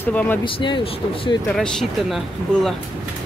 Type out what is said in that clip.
Вам объясняю, что все это рассчитано было.